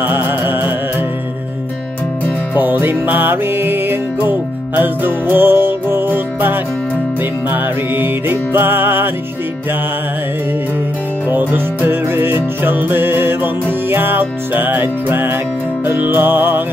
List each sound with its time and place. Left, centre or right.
0.0 s music: right
2.5 s music: right
11.2 s music: right